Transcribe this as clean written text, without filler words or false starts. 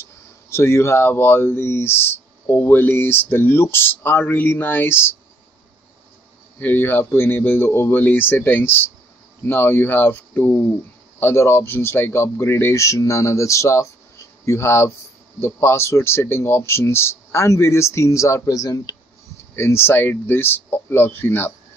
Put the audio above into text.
So you have all these overlays. The looks are really nice. Here you have to enable the overlay settings. Now you have to other options like upgradation and other stuff. You have the password setting options, and various themes are present inside this lock screen app.